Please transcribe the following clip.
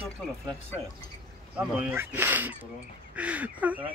Ott a flexet? Nem baj, ezt köszönjük.